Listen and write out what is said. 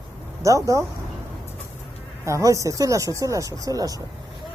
দাও দাও। হ্যাঁ হয়েছে, চলে আসো চলে আসো চলে আসো।